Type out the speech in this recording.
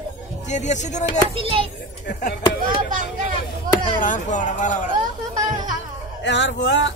টিয়া দিয়েছি তো না? আঁর ফুয়া, ভালা বেডা। আঁর ফুয়া।